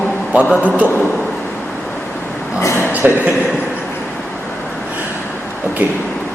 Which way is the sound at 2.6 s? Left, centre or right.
Left.